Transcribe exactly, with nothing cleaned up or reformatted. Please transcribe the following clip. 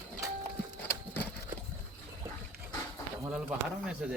તમારા હારો મેસેજ.